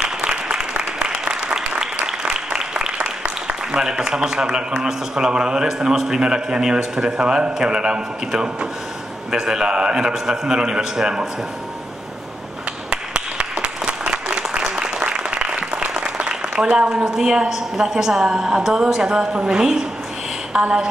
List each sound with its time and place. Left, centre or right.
0.0 s applause: centre
3.7 s a man's voice: centre
12.9 s applause: centre
20.5 s a man's voice: centre